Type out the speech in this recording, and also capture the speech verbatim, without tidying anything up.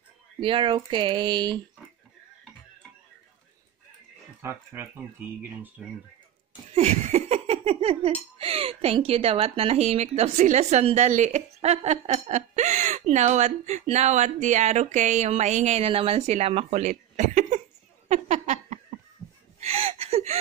They are okay. Tack för att de tiger en stund. Thank you daw at nanahimik daw sila sandali. Now what, now what they are okay. Maingay na naman sila, makulit.